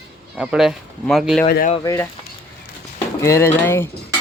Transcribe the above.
આપણે મગ લેવા જવા પડ્યા, ઘેરે જાય.